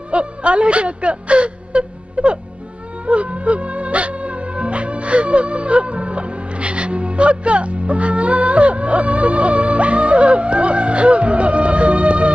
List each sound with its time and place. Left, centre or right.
0.1 s speech: right
3.1 s music: right